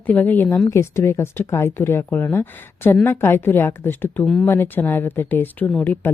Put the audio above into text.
ಇವಾಗ ನಮ್ಗೆ ಎಷ್ಟು ಬೇಕಷ್ಟು ಕಾಯಿ ತುರಿ ಹಾಕೊಳ್ಳೋಣ. ಚೆನ್ನಾಗಿ ಕಾಯಿ ತುರಿ ಹಾಕಿದಷ್ಟು ತುಂಬಾ ಚೆನ್ನಾಗಿರುತ್ತೆ ಟೇಸ್ಟು. ನೋಡಿ.